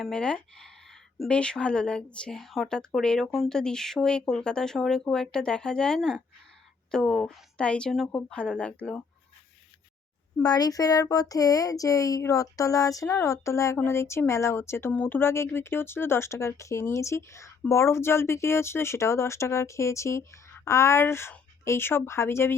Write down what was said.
ক্যামেরায় বেশ ভালো লাগছে। হঠাৎ করে এরকম তো দৃশ্য এই কলকাতা শহরে খুব একটা দেখা যায় না, তো তাই জন্য খুব ভালো লাগলো। বাড়ি ফেরার পথে যেই রথতলা আছে না, রথতলা এখনও দেখছি মেলা হচ্ছে। তো মথুরা কেক বিক্রি হচ্ছিলো, 10 টাকার খেয়ে নিয়েছি। বরফ জল বিক্রি হচ্ছিলো, সেটাও 10 টাকার খেয়েছি। আর এইসব হাবিজাবি।